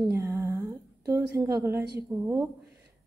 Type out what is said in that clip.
또 생각을 하시고.